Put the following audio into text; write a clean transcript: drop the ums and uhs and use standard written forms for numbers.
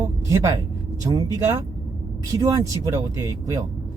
개발, 정비가 필요한 지구라고 되어 있고요.